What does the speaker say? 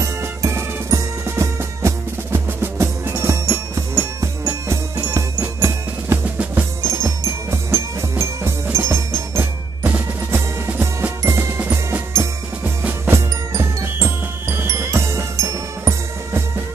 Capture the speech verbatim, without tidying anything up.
(no speech)